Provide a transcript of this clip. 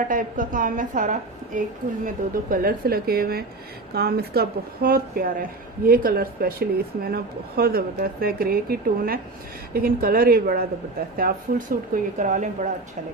Type का काम है सारा, एक फूल में दो दो कलर्स लगे हुए हैं। काम इसका बहुत प्यारा है। ये कलर स्पेशली इसमें ना बहुत ज़बरदस्त है। ग्रे की टोन है लेकिन कलर ये बड़ा ज़बरदस्त है। आप फुल सूट को ये करा लें, बड़ा अच्छा लगेगा।